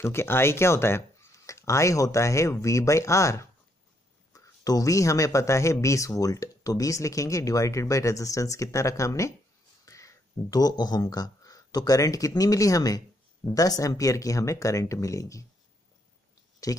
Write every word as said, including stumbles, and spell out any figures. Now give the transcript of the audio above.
क्योंकि आई क्या होता है, आई होता है we by are. तो V हमें पता है बीस वोल्ट, तो बीस लिखेंगे divided by resistance कितना रखा हमने, दो ओम का। तो करंट कितनी मिली हमें, दस एम्पियर की हमें करंट मिलेगी, ठीक।